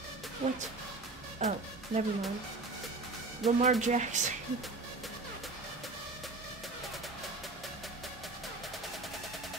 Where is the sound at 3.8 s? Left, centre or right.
Right.